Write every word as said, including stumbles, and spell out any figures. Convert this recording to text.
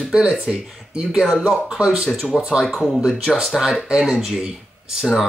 Ability, you get a lot closer to what I call the just add energy scenario.